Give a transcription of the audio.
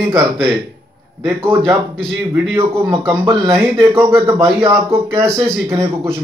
करते। देखो, जब किसी वीडियो को मुकम्मल नहीं देखोगे तो भाई आपको कैसे सीखने को कुछ।